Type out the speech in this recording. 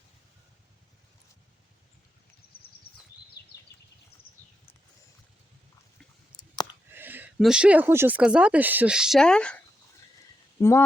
Ну, що я хочу сказати, що ще